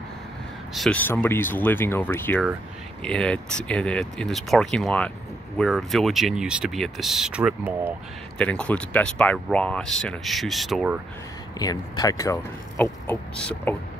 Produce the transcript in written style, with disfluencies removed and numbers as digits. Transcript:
So somebody's living over here in this parking lot where Village Inn used to be at the strip mall that includes Best Buy, Ross, and a shoe store and Petco. Oh.